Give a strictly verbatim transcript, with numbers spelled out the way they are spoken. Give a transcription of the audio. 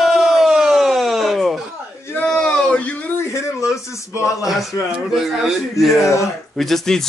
Oh! Yo, you literally hit in Los's spot last round. Wait, really? Yeah. We just need.